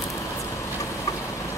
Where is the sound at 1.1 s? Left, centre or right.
Left.